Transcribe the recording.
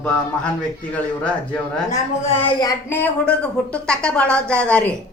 ಮಹಾನ್ ವ್ಯಕ್ತಿಗಳು ಇವ್ರ ಅಜ್ಜಿಯವರ. ನಮಗ ಎರಡನೇ ಹುಡುಗ ಹುಟ್ಟು ತಕ ಭಾಳ ಅದ ರೀ.